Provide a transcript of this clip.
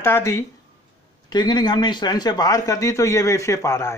हटा दी, ट्रिगरिंग हमने इस लाइन से बाहर कर दी तो ये वेव शेप आ रहा है।